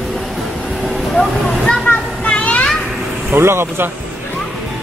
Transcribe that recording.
여기 올라가 볼까요? 올라가 보자.